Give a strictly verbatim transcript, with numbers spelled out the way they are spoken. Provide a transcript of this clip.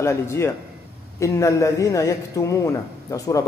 Li dire إن الذين يكتمون dans Surah.